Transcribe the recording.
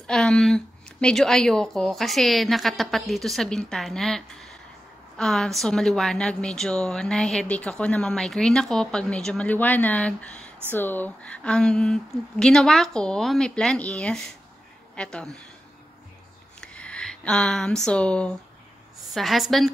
Medyo ayoko kasi nakatapat dito sa bintana. So maliwanag, medyo na-headache ako, na-migraine ako pag medyo maliwanag. So, ang ginawa ko, my plan is, eto. So, sa husband